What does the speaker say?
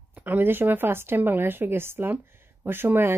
আমি যে সময় ফার্স্ট টাইম বাংলাদেশো গেছিলাম, ওই সময়।